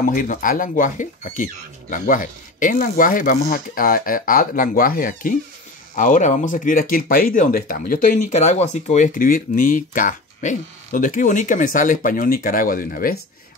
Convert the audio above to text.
Vamos a irnos al lenguaje, aquí, lenguaje. En lenguaje vamos a lenguaje aquí. Ahora vamos a escribir aquí el país de donde estamos. Yo estoy en Nicaragua, así que voy a escribir Nica. ¿Ven? Donde escribo Nica me sale español Nicaragua de una vez.